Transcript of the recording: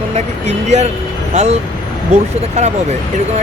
নাকি ইন্ডিয়ার হাল ভবিষ্যতে খারাপ হবে, এরকম।